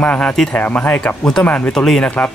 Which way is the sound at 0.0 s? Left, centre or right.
Left.